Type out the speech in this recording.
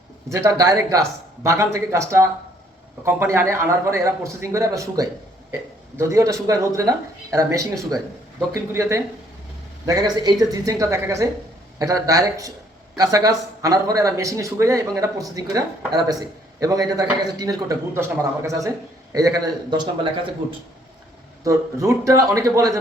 যেটা ডাইরেক্ট গাছ, বাগান থেকে গাছটা কোম্পানি আনে, আনার পরে এরা প্রসেসিং করে আবার শুকায়। যদিও এটা শুকায় রোদ্রে না, এরা মেশিনে শুকায়। দক্ষিণ কোরিয়াতে দেখা গেছে এই যে জিনসেংটা দেখা গেছে, এটা ডাইরেক্ট কাঁচা গাছ আনার পরে এরা মেশিনে শুকায় এবং এরা প্রসেসিং করে এরা বেচে। এবং এটা দেখা গেছে টিনের কোটা গুড 10 নম্বর আমার কাছে আছে, এই এখানে 10 নম্বর লেখা আছে গুড। তো রুটটা অনেকে বলে যে।